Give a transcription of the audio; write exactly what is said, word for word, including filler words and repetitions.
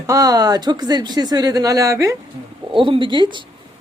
Aa, çok güzel bir şey söyledin Ali abi. Oğlum bir geç.